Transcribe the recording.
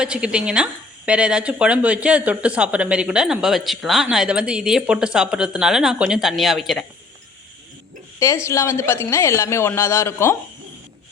வச்சுக்கிட்டிங்கன்னா வேறு ஏதாச்சும் குழம்பு வச்சு அதை தொட்டு சாப்பிட்ற மாரி கூட நம்ம வச்சுக்கலாம். நான் இதை வந்து இதையே போட்டு சாப்பிட்றதுனால நான் கொஞ்சம் தண்ணியாக வைக்கிறேன். டேஸ்ட்லாம் வந்து பார்த்திங்கன்னா எல்லாமே ஒன்றா தான் இருக்கும்.